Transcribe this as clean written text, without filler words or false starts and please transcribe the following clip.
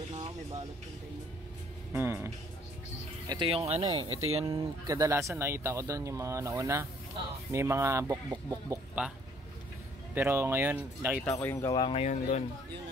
Na ako, may balot yung tayo. Ito yung ano eh, ito yung kadalasan nakita ko doon yung mga nauna. May mga bok bok bok bok pa. Pero ngayon, nakita ko yung gawa ngayon doon. Yun.